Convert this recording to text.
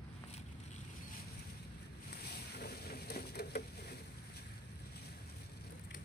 (no speech)